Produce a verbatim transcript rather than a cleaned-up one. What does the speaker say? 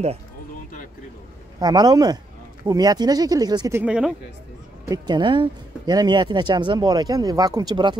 Oldi o'ng taraf крыло. Ha, mana bumi? Bu мятина shekilli, краска tegmagan u. Tekkan, ha. Yana мятина chamiz ham bor ekan. Vakuumchi брат.